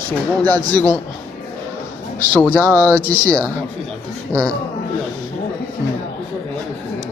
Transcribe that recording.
手工加机工，手加机械，嗯。